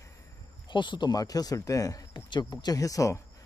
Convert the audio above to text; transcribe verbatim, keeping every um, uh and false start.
호스도 막혔을 때 북적북적해서.